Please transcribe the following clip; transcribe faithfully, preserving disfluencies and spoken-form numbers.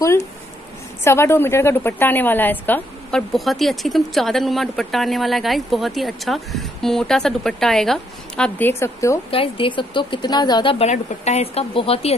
बिल्कुल सवा दो मीटर का दुपट्टा आने वाला है इसका और बहुत ही अच्छी एकदम चादर नुमा दुपट्टा आने वाला है गाइस। बहुत ही अच्छा मोटा सा दुपट्टा आएगा, आप देख सकते हो गाइस, देख सकते हो कितना ज्यादा बड़ा दुपट्टा है इसका, बहुत ही।